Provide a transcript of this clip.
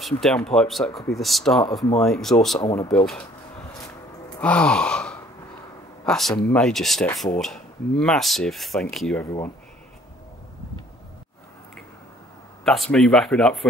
Some downpipes, that could be the start of my exhaust that I want to build. Oh, that's a major step forward. Massive thank you, everyone. That's me wrapping up for